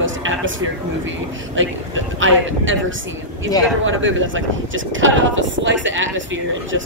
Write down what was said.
Most atmospheric movie like I have ever seen. If you ever want a movie that's like just cut off a slice of atmosphere and just